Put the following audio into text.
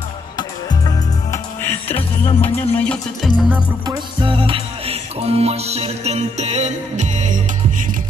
3 de la mañana yo te tengo una propuesta. ¿Cómo hacerte entender?